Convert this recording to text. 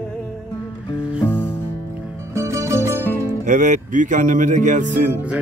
Evet, büyük anneme de gelsin.